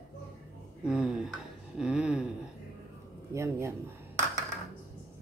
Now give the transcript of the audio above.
Yum, yum.